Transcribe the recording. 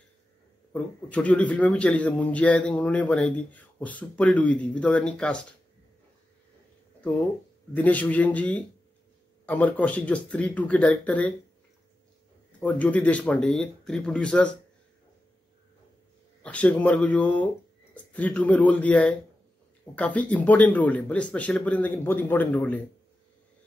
और छोटी छोटी फिल्में भी चली, जैसे मुंजिया I think उन्होंने बनाई थी, वो सुपर हिट हुई थी without any cast. तो दिनेश विजन जी, अमर कौशिक जो स्त्री 2 के डायरेक्टर है, और ज्योति देशपांडे, ये 3 प्रोड्यूसर्स। अक्षय कुमार को जो स्त्री 2 में रोल दिया है वो काफ़ी इंपॉर्टेंट रोल है, भले स्पेशल अपीयरेंस लेकिन बहुत इंपॉर्टेंट रोल है।